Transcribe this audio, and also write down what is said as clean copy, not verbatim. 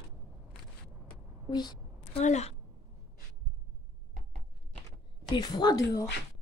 Oui, voilà. Il fait froid dehors.